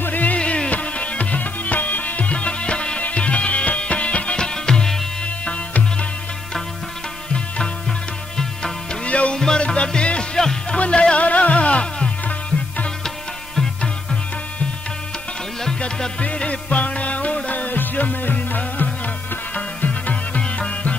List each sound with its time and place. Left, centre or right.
0.0 s music: left
0.4 s music: left
5.4 s music: left
7.3 s music: left
9.0 s music: left
9.3 s music: centre
11.1 s music: left
16.2 s music: left
17.7 s music: left
19.5 s music: left